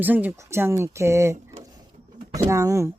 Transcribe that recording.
김성진 국장님께 그냥.